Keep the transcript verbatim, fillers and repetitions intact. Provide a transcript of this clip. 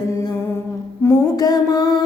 മൂകമാ.